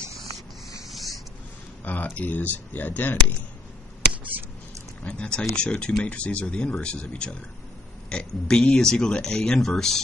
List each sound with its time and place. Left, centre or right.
0.8 s a sound: centre
1.9 s speech: left
5.0 s speech: centre